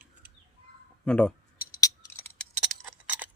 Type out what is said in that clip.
കണ്ടോ?